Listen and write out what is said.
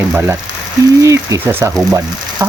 Balat. Kaysa sa hubad.